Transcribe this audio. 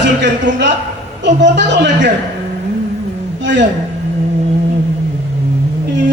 কেন তোমরা? তো কথা কও না কেন? আয়া।